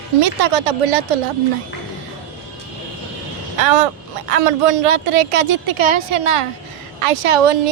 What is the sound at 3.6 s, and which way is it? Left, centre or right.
A woman's voice, right.